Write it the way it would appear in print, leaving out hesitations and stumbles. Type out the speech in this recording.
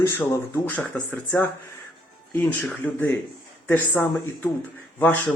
Залишила в душах та серцях інших людей. Те ж саме і тут. Ваше